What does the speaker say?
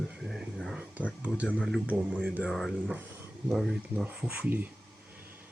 Фігня. Так буде на любому ідеально. Навіть на фуфлі.